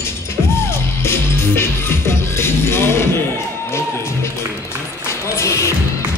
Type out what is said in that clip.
Okay.